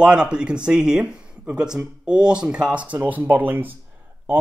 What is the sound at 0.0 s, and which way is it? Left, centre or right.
Speech, centre.